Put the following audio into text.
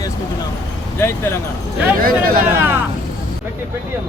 చేసుకుంటున్నాము. జై తెలంగాణ. పెట్టి పెట్టి.